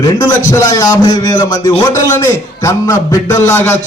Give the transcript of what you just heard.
2,50,000 మంది ఓటర్లని కన్న బిడ్డల్లాగా.